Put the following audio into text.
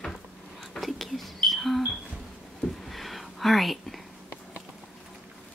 Lots of kisses, huh? All right.